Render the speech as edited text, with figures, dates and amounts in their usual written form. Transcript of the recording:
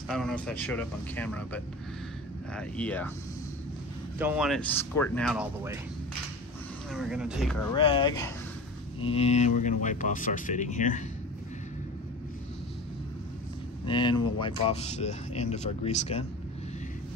I don't know if that showed up on camera, but yeah. Don't want it squirting out all the way. And we're gonna take our rag and we're gonna wipe off our fitting here. Then we'll wipe off the end of our grease gun.